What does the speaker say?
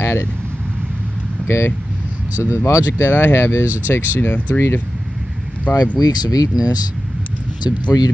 Added. Okay, so the logic that I have is it takes, you know, 3 to 5 weeks of eating this for you to